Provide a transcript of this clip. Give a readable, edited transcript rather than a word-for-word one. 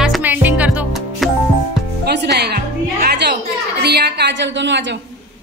Last में ending कर दो। कौन सुनाएगा? आ जाओ रिया, काजल दोनों आ जाओ।